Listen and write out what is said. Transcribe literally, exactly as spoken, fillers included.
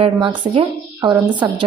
ಮಾರ್ಕ್ಸ್ಗೆ ಅವರೊಂದು ಸಬ್ಜೆಕ್ಟ್.